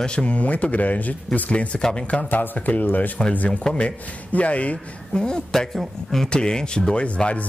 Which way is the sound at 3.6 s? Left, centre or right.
Centre.